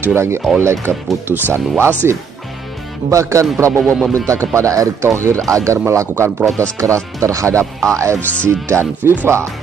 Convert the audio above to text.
Dicurangi oleh keputusan wasit. Bahkan Prabowo meminta kepada Erick Thohir agar melakukan protes keras terhadap AFC dan FIFA.